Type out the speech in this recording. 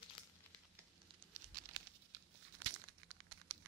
(no speech)